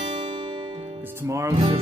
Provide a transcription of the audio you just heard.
'Cause tomorrow's just